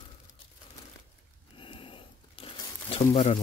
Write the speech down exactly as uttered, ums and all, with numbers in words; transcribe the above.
천만 원.